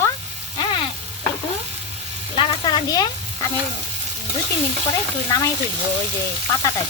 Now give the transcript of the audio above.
হ্যাঁ, একটু লাড়াচাড়া দিয়ে আমি 2-3 মিনিট পরে একটু নামাই ফেলবো ওই যে পাতাটা।